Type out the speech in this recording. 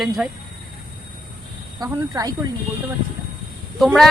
হয়? কখনো ট্রাই করিনি, বলতে পারছি না। তোমরা।